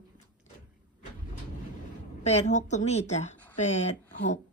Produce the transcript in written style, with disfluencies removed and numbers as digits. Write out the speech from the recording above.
86 ตรงนี้จ้ะ 86